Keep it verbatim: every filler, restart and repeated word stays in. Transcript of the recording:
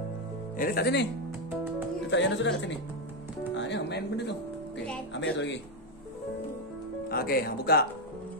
Eh, letak sini. Letak yang dah sudah kat sini. Ha, ni main benda tu. Okey, ambil satu lagi. Okey, ha, buka.